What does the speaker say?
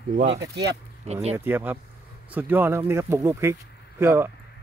หรือว่า นี่กระเจี๊ยบ นี่กระเจี๊ยบครับ สุดยอดแล้วครับนี่ครับปลูกลูกพริก เพื่อ